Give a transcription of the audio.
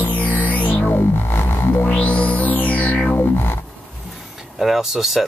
And I also set